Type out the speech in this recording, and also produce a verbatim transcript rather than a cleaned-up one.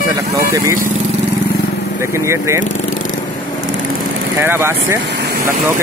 से लखनऊ के बीच, लेकिन ये ट्रेन खैराबाद से लखनऊ के।